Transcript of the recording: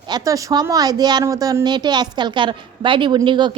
এত সময় দেওয়ার মতো নেটে আজকালকার বাইডি বুন্ডিগো।